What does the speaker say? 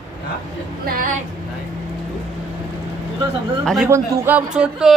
नाही. तुझं समजत. अरे पण तू का शोधतोय?